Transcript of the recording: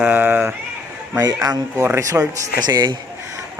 May Angkor Resorts kasi.